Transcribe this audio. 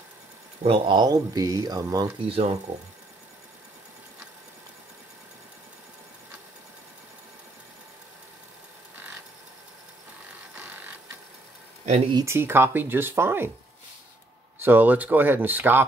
Well, I'll be a monkey's uncle. And ET copied just fine. So let's go ahead and